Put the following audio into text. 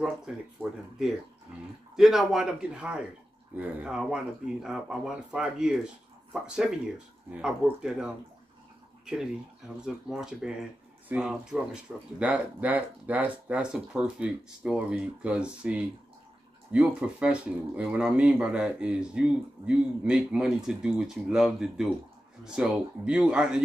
Drum clinic for them there. Mm-hmm. Then I wound up getting hired. Yeah. I wound up 5 years, 7 years. Yeah. I worked at Kennedy. I was a marching band drum instructor. That's a perfect story because, see, you're a professional, and what I mean by that is you make money to do what you love to do. Right. So you.